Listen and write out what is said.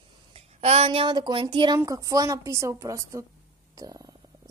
Няма да коментирам какво е написал, просто. Да.